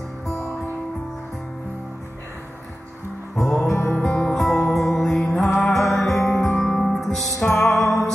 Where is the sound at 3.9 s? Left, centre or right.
Centre.